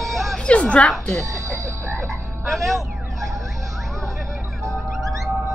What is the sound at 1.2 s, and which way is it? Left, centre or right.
Speech, right.